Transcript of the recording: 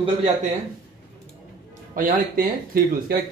Google पे जाते हैं और यहाँ लिखते हैं 3 टूल्स। क्या लिखते